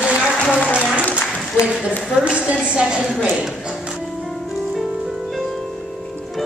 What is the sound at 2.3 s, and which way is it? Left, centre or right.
Speech, right.